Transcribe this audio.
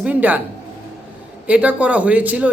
Been done, এটা করা হয়েছিল।